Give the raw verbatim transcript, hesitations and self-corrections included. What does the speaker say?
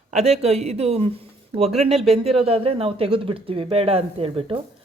ಅದೇ ಕ ಇದು ಒಗ್ಗರಣೆಲಿ ಬೆಂದಿರೋದಾದರೆ ನಾವು ತೆಗೆದು ಬಿಡ್ತೀವಿ, ಬೇಡ ಅಂತೇಳ್ಬಿಟ್ಟು.